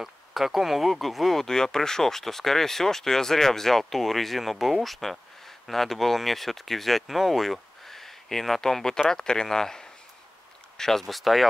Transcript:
К какому выводу я пришел, что скорее всего, что я зря взял ту резину бэушную. Надо было мне все-таки взять новую. И на том бы тракторе сейчас бы стоял.